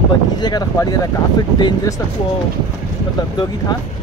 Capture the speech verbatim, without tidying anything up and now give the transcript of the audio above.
बगीचे का रखवाली कर रहा है, काफ़ी डेंजरस तक वो मतलब डॉगी था।